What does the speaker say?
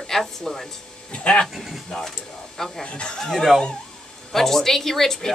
Effluent. Knock it off. Okay. You know, Bunch of stinky rich people.